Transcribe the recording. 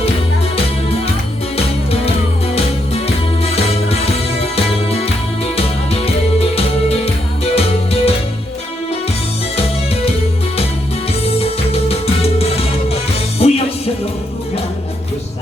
무역서가.